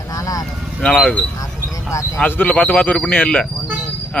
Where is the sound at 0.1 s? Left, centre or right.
Left.